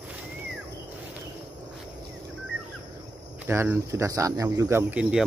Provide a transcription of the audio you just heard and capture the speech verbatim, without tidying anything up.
Dan sudah saatnya juga mungkin dia.